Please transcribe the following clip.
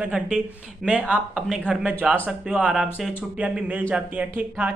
घंटे में आप अपने घर में जा सकते हो आराम से, छुट्टियां भी मिल जाती हैं ठीक ठाक।